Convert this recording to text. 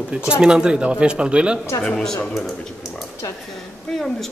Pe Cosmin Andrei, dar avem și pe al doilea? Avem un al doilea viceprimar. Păi am discutat.